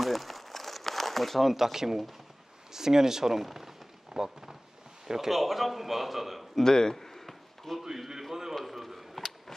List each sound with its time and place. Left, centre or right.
0.0 s crumpling: centre
1.5 s speech: centre
3.3 s a sound: centre
5.0 s speech: centre
5.3 s speech: centre
6.5 s speech: centre
7.1 s chop: centre
8.0 s a man's voice: centre
8.5 s run: centre